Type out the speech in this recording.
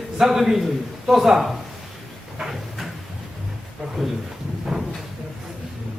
Задовільною. Хто за? Рахуємо.